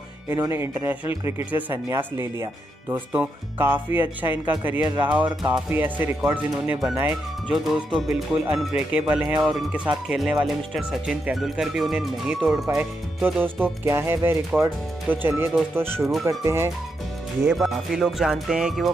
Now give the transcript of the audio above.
इन्होंने international cricket से संन्यास ले लिया। दोस्तों काफ़ी अच्छा इनका करियर रहा और काफ़ी ऐसे रिकॉर्ड्स इन्होंने बनाए जो दोस्तों बिल्कुल अनब्रेकेबल हैं और इनके साथ खेलने वाले मिस्टर सचिन तेंदुलकर भी उन्हें नहीं तोड़ पाए। तो दोस्तों क्या है वह रिकॉर्ड, तो चलिए दोस्तों शुरू करते हैं। ये काफ़ी लोग जानते हैं कि वो